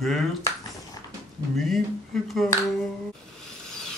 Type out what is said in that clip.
That's me, Pekka.